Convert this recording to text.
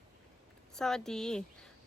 สวัสดี